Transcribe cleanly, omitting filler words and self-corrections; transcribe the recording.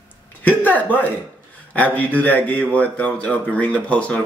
Hit that button. After you do that, give your boy a thumbs up and ring the post notification.